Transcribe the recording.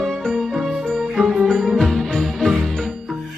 (no speech)